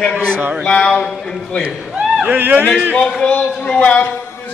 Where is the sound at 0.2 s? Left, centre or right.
Right.